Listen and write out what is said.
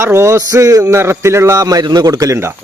ആ റോസ് നിറത്തിലുള്ള മരുന്ന് കൊടുക്കലുണ്ടോ?